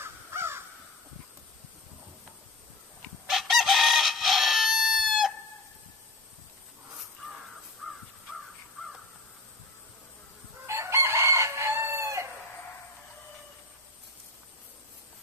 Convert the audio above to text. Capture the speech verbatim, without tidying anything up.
(no speech)